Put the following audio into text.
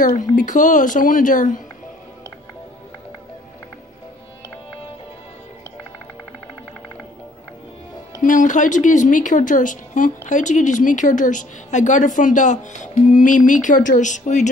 Because I wanted there. Man, like, how did you get these Mii characters? Huh? How did you get these Mii characters? I got it from the Mii characters.